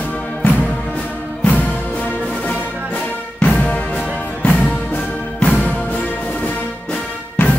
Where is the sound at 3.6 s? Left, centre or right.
Left.